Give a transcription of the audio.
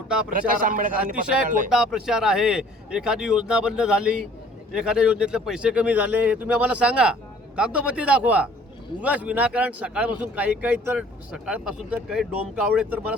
खोटा प्रचार, आंबेडकरांनी पत्र काढलंय. अतिशय खोटा प्रचार आहे. एखादी योजना बंद झाली, एखाद्या योजनेतले पैसे कमी झाले, हे तुम्ही आम्हाला सांगा, कागदोपत्री दाखवा. उगाच विनाकारण सकाळपासून काही काही तर सकाळपासून तर काही डोमकावळे तर मला.